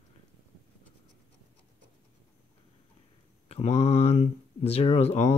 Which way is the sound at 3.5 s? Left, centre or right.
Left.